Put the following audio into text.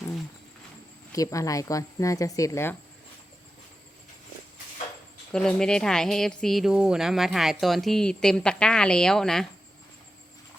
เก็บอะไรก่อน น่าจะเสร็จแล้ว ก็เลยไม่ได้ถ่ายให้ FC ดูนะ มาถ่ายตอนที่เต็มตะกร้าแล้วนะ